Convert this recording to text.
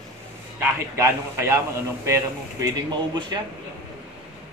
Kahit gaano ka kayaman, anong pera mo, pwedeng maubos yan.